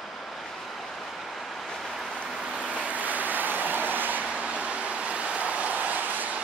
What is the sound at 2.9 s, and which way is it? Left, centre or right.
Vehicle, right.